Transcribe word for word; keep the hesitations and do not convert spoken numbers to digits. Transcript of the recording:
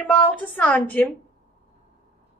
yirmi altı santim.